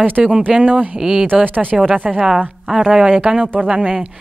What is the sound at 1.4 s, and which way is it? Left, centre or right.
Speech, right.